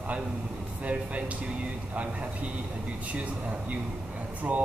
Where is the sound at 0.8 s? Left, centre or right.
Right.